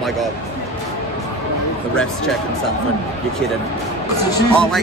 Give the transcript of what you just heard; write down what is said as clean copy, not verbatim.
My God. The ref's checking something. You're kidding. Oh, wait.